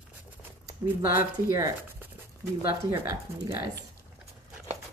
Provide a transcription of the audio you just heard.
We love to hear it. We love to hear back from you guys.